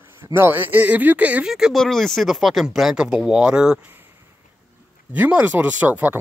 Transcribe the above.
No, if you could literally see the fucking bank of the water, you might as well just start fucking